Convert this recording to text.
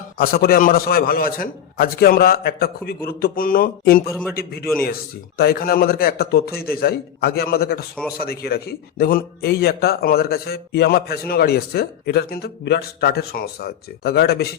আশা করি আপনারা সবাই ভালো আছেন। আজকে আমরা একটা খুবই গুরুত্বপূর্ণ ইনফরমেটিভ ভিডিও নিয়ে এসেছি। তাই এখানে আপনাদেরকে একটা তথ্য দিতে চাই। আগে আপনাদেরকে একটা সমস্যা দেখিয়ে রাখি। দেখুন, এই যে একটা আমাদের কাছে ইয়ামা ফ্যাসিনো গাড়ি এসেছে, এটার কিন্তু বিরাট স্টার্টের সমস্যা হচ্ছে। তা গাড়িটা বেশি